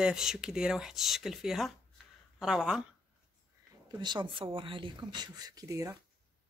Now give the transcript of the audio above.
شو كي دايرة واحد الشكل فيها روعه. كيفاش نصورها لكم، شوف كي دايرة.